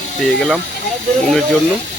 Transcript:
পেয়ে গেলাম মনের জন্য।